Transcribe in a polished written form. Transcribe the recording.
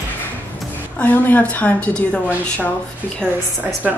I only have time to do the one shelf because I spent